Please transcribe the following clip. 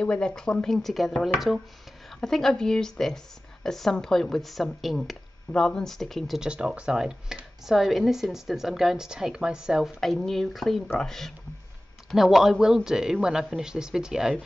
Where they're clumping together a little. I think I've used this at some point with some ink rather than sticking to just oxide. So in this instance, I'm going to take myself a new clean brush. Now what I will do when I finish this video